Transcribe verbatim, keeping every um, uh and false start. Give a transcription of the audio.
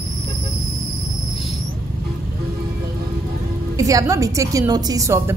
If you have not been taking notice of the